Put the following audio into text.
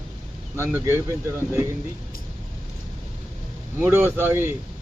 నన్ను గెలిపించడం జరిగింది. మూడవసారి.